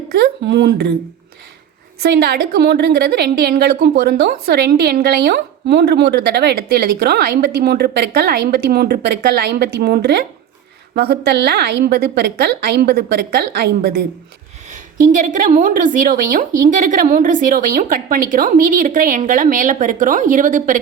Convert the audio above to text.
3. So இந்த அடுக்கு 3ங்கிறது ரெண்டு எண்களுக்கும் பொருந்தும். ஸோ ரெண்டு எண்களையும் மூன்று மூன்று தடவை எடுத்து எழுதிக்கிறோம். 53 பெருக்கல் 53 பெருக்கல் 53 வகுத்தல்ல 50 பெருக்கல் 50 பெருக்கல் 50. இங்கே இருக்கிற மூன்று ஜீரோவையும் இங்கே இருக்கிற மூன்று ஜீரோவையும் கட் பண்ணிக்கிறோம். மீதி இருக்கிற எண்களை மேலே பெருக்கிறோம். 20.